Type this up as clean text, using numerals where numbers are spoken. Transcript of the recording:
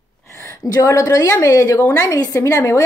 Yo el otro día me llegó una y me dice, mira, me voy